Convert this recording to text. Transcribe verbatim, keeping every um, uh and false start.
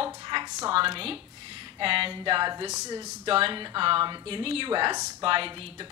Taxonomy. And uh, this is done um, in the U S by the